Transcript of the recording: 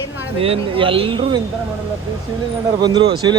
ಏನ್ ಎಲ್ಲರೂ ನಿಂತರ ಮಾಡಲ್ಲ. ಶಿವಲಿಂಗಣ್ಣವ್ರು ಬಂದ್ರು. ಶಿವಲಿಂಗ.